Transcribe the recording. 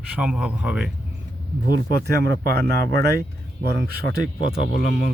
সম্ভব হবে। ভুল পথে আমরা পা না বাড়াই, বরং সঠিক পথ অবলম্বন।